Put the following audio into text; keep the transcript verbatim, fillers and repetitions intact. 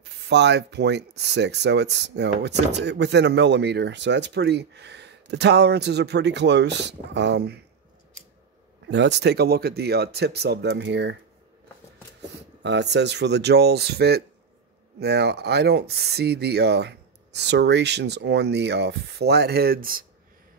five point six. So it's, you know, it's, it's within a millimeter. So that's pretty, the tolerances are pretty close. Um, now let's take a look at the uh, tips of them here. Uh, it says for the Jaws fit. Now I don't see the uh, serrations on the uh, flatheads.